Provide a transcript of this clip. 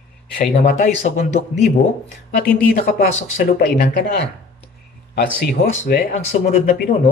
Siya'y namatay sa bundok Nebo at hindi nakapasok sa lupain ng Kanaan. At si Josue ang sumunod na pinuno.